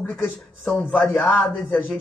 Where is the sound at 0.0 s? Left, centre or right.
Left.